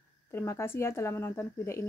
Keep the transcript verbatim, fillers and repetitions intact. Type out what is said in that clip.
Terima kasih ya telah menonton video ini.